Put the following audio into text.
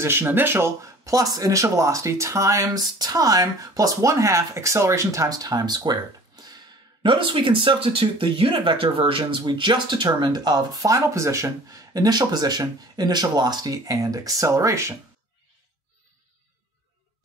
Position initial plus initial velocity times time plus 1/2 acceleration times time squared. Notice we can substitute the unit vector versions we just determined of final position, initial position, initial velocity, and acceleration.